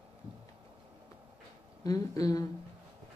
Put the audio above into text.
Mm-mm.